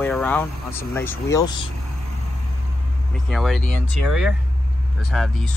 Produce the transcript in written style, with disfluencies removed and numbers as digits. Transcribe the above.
Way around on some nice wheels. Making our way to the interior. Does have the